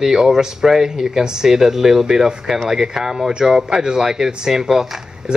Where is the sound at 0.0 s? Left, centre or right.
Centre.